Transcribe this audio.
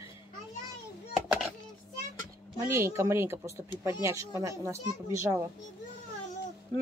Маленько, маленько просто приподнять, чтобы она у нас не побежала.